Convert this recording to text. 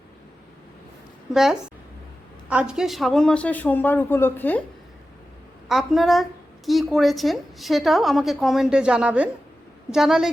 ব্যাস, আজকে শ্রাবণ মাসের সোমবার উপলক্ষে আপনারা কি করেছেন সেটাও আমাকে কমেন্টে জানাবেন। জানালে।